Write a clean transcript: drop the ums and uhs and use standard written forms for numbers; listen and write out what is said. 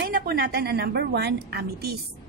Unahin na po natin ang number 1, amethyst.